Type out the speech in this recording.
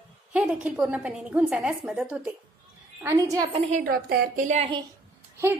हे देखील पूर्णपणे निघून जाण्यास मदत होते. आणि जे आपण हे ड्रॉप तयार केले आहे हे.